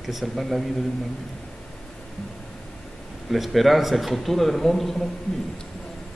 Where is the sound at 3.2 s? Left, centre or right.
Centre.